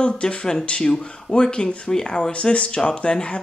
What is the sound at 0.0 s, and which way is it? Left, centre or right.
Speech, left.